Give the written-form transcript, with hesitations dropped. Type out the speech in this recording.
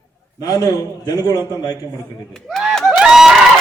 ನಾನು ಜನಗಳು ಅಂತಂದು ಆಯ್ಕೆ ಮಾಡ್ಕೊಂಡಿದ್ದೆ.